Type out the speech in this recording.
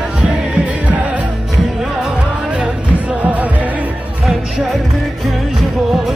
Em şer dikin ji bo.